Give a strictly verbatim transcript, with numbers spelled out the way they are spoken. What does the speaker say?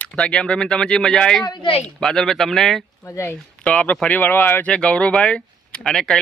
તો આ ગેમ રમીને તમને ચી મજા આવી? ગઈ. બાદલભાઈ, તમને? મજા આવી. તો આપણે ફરી વળવા આવ્યો છે ગૌરવભાઈ અને.